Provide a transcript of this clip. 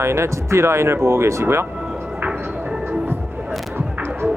라인의 GT 라인을 보고 계시고요.